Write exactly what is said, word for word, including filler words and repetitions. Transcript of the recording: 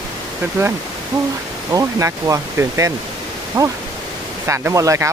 เพื่อนๆ โอ้ยโอ้ยน่ากลัว ตื่นเต้นโอ้ย สั่นไปหมดเลยครับ